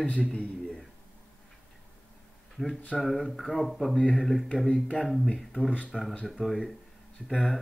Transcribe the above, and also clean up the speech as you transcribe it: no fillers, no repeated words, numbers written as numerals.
Sensitiiviä. Nyt kauppamiehelle kävi kämmi torstaina, se toi sitä.